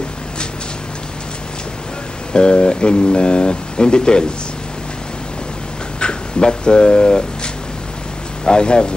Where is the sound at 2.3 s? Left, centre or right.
Left.